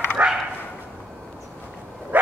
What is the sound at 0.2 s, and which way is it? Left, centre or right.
Dog, right.